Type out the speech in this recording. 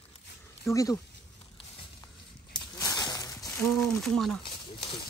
여기도. 오, 엄청 많아.